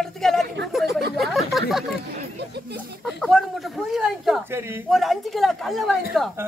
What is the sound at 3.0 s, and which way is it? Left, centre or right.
Speech, centre.